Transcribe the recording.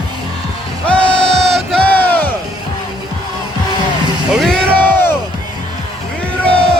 아타! 위로! 위로!